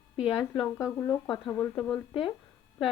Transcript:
পেঁয়াজ লঙ্কাগুলো কথা বলতে বলতে প্রায়।